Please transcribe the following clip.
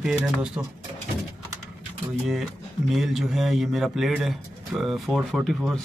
Pair हैं दोस्तों। तो ये मेल जो है ये मेरा प्लेड है 444।